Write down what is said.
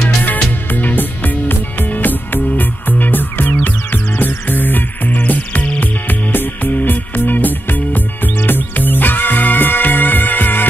(no speech)